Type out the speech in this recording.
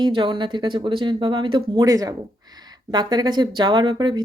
জগন্নাথের কাছে বলেছিলেন, বাবা আমি তো মরে যাব। ডাক্তারের কাছে যাওয়ার ব্যাপারে।